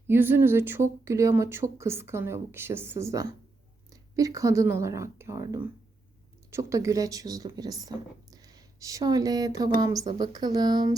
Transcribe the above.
Yüzünüzü çok gülüyor ama çok kıskanıyor bu kişi sizi. Bir kadın olarak gördüm. Çok da güleç yüzlü birisi. Şöyle tabağımıza bakalım.